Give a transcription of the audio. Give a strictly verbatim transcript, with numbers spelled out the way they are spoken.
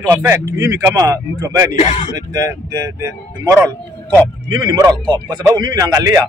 Affect mimi kama mtu ambaye ni the, the, the, the moral cop. Mimi ni moral cop kwa sababu mimi naangalia.